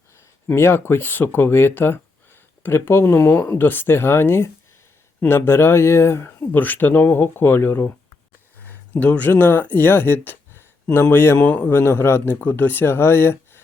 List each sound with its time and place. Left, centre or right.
0.4 s speech: left
6.5 s speech: left